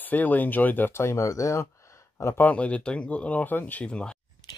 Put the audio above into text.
Fairly enjoyed their time out there, and apparently they didn't go to North Inch even.